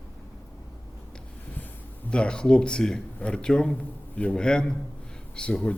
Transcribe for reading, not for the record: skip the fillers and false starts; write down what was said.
Да, хлопці Артем, Євген сьогодні.